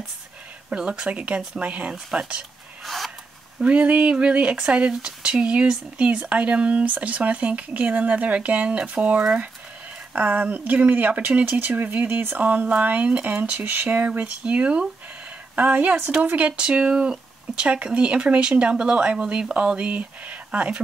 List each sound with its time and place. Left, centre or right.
0.7 s speech: centre
2.8 s snort: centre
3.5 s speech: right
12.4 s speech: right
14.4 s speech: right
15.5 s speech: right